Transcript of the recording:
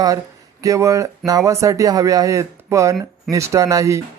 केवळ नावासाठी हवे आहेत, पण निष्ठा नाही.